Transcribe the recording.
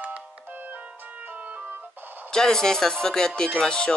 じゃあですね、早速やっていきましょう。